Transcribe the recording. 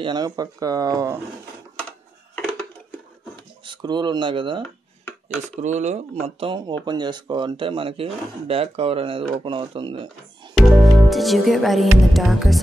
వెనక పక్క స్క్రూలు ఉన్నాయి కదా, ఈ స్క్రూలు మొత్తం ఓపెన్ చేసుకోవాలంటే మనకి బ్యాక్ కవర్ అనేది ఓపెన్ అవుతుంది. Did you get ready in the dark or